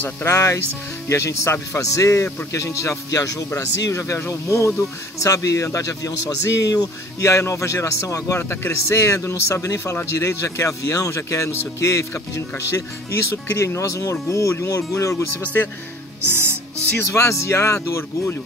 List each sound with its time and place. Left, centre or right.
0.0 s speech: left
7.2 s speech: left
8.4 s speech: left
15.4 s speech: centre
16.3 s music: right
17.0 s speech: left